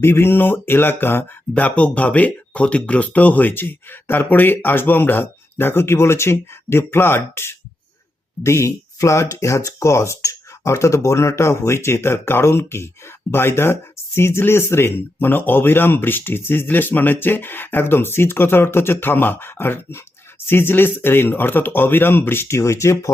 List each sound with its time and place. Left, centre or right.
0.0 s speech: left